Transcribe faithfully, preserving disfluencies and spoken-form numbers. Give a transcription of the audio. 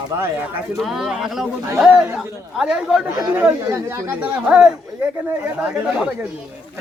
এই, আর এই গরুটা কে চুরি করেছে? এই, এখানে এটা এটা ধরা গেছে।